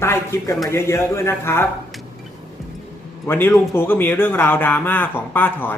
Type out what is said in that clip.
ใต้คลิปกันมาเยอะๆด้วยนะครับ วันนี้ลุงปูก็มีเรื่องราวดราม่าของป้าถอน